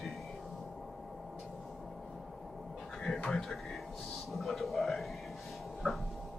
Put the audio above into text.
Okay, weiter geht's. Nummer 3.